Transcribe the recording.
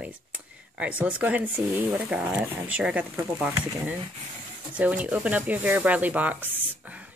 All right, so let's go ahead and see what I got. I'm sure I got the purple box again. So when you open up your Vera Bradley box,